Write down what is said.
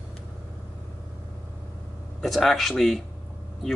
It's actually, you